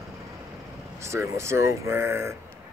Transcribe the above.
Say to myself, man.